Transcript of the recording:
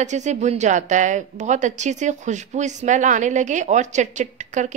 अच्छे से भुन जाता है, बहुत अच्छी से खुशबू स्मेल आने लगे और चट चट करके।